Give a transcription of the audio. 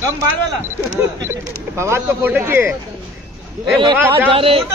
कम बाल वाला। फवाद को फोटो चाहिए। ए फवाद जा रे।